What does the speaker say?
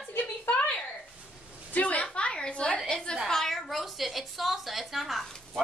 To give me fire. Do it. It's not fire. It's a fire roasted. It's salsa. It's not hot.